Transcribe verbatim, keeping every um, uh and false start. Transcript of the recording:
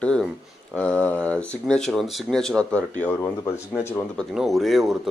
Signature வந்து signature authority அவர் வந்து பார்த்தி signature வந்து பார்த்திங்கன்னா ஒரே ஒருத்தர்.